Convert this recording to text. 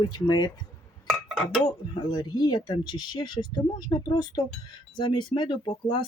Мед або алергія там чи ще щось, то можна просто замість меду покласти.